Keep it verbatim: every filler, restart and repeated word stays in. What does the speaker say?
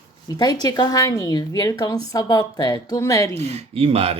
Witajcie, kochani, w Wielką Sobotę. Tu Mary. I Mary.